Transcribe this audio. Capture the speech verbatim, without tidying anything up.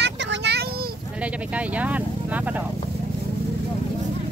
ตัวใหญ่ แล้วจะไปใกล้ย่านมาประดอก